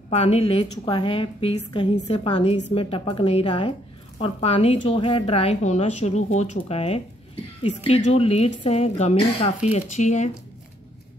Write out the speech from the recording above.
पानी ले चुका है पीस, कहीं से पानी इसमें टपक नहीं रहा है और पानी जो है ड्राई होना शुरू हो चुका है। इसकी जो लीड्स हैं गमिंग काफ़ी अच्छी है।